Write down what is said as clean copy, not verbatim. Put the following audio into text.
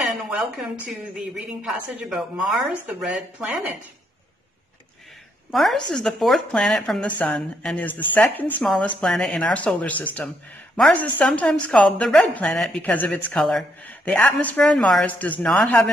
And welcome to the reading passage about Mars, the red planet. Mars is the fourth planet from the sun and is the second smallest planet in our solar system. Mars is sometimes called the red planet because of its color. The atmosphere on Mars does not have